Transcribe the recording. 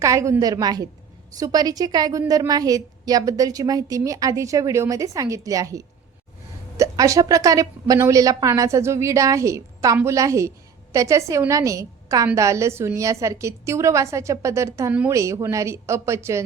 काय गुणधर्म आहेत? सुपारीचे काय गुणधर्म आहेत याबद्दलची माहिती मी आधीच्या व्हिडिओमध्ये सांगितली आहे. तर अशा प्रकारे बनवलेला पानाचा जो विडा आहे, तांबूल आहे, त्याच्या सेवनाने कांदा, लसूण यासारखे तीव्र वासाच्या पदार्थांमुळे होणारी अपचन.